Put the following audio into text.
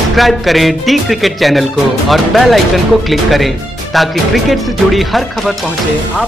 Subscribe करें D cricket channel को और बेल आइकन को क्लिक करें ताकि क्रिकेट से जुड़ी हर खबर पहुंचे आप।